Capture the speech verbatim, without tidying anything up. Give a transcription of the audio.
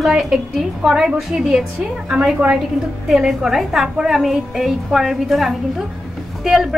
চুলায় একটি কড়াই বসিয়ে দিয়েছি। আমার এই কড়াইটি কিন্তু তেলের কড়াই। তারপরে আমি এই এই কড়াইয়ের ভিতরে আমি কিন্তু তেল।